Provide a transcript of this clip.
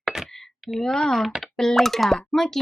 เออ เป็นเหล็กอะเมื่อกี้